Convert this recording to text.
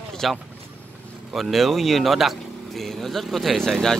Ở trong. Còn nếu như nó đặc thì nó rất có thể xảy ra.